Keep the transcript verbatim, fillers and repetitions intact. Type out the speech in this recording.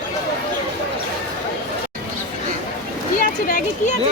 কি আছে ব্যাগে, কি আছে?